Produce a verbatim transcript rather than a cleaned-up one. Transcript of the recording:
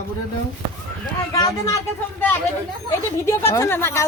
এই যে ভিডিও করছে না।